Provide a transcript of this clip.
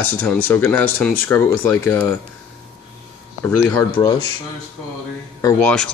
Acetone. Soak it in acetone and scrub it with like a really hard brush or washcloth.